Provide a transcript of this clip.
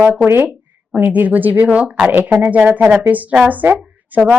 করি উনি দীর্ঘজীবী হোক। আর এখানে যারা থেরাপিস্টরা আছে সবাই।